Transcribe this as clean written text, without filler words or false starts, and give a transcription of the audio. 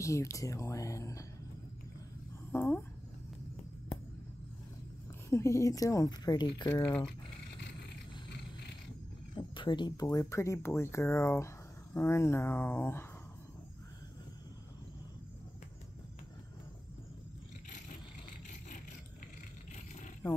You doing? Huh? What are you doing, pretty girl? A pretty boy, pretty boy girl. I know.